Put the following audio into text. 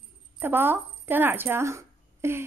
大宝，掉哪儿去啊？